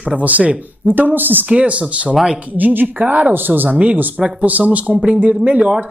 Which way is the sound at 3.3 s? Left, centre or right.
Right.